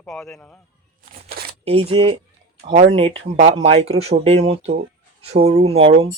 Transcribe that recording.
পাওয়া যায় না। এই যে হর্নেট বা মাইক্রোশোডের মতো সরু নরম।